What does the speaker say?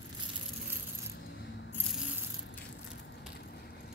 (no speech)